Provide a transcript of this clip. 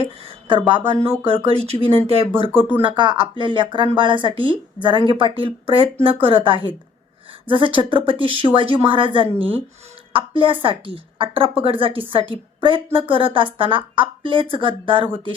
तर बाबांनो, कळकळीची विनंती आहे, भरकटू नका. आपल्या लेकरांबाळासाठी जरांगे पाटील प्रयत्न करत आहेत. जसं छत्रपती शिवाजी महाराजांनी आपल्यासाठी 18 पगड जातीसाठी प्रयत्न करत असताना आपलेच गद्दार होते.